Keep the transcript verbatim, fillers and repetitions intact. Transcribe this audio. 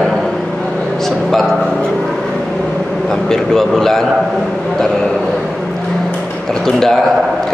Sempat hampir dua bulan ter, tertunda.